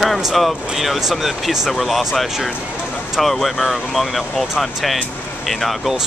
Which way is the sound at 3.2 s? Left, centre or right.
Centre.